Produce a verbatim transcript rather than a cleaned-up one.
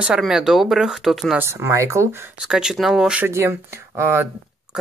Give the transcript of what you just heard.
Армия добрых. Тут у нас Майкл скачет на лошади.